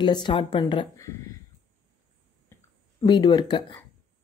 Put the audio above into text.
Start பண்ணுறேன் beat ஒர்க்கை.